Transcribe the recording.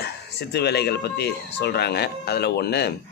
சித்து வேலைகள் பற்றி சொல்கிறாங்க. அதில் ஒன்று.